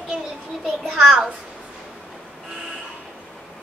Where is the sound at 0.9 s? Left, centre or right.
Centre.